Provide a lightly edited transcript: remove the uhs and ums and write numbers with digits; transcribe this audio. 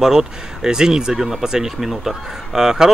Наоборот, «Зенит» забил на последних минутах.